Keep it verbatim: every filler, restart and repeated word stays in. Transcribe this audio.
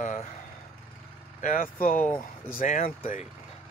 Uh, ethyl xanthate.